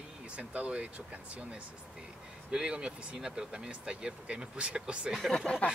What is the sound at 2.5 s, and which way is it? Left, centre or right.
Speech, centre.